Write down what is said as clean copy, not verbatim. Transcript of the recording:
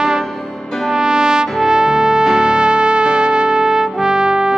(no speech)